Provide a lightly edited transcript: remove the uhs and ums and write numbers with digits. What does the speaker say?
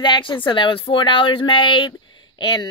So that was $4 made. And